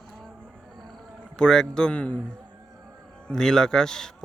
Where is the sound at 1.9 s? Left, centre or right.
Left.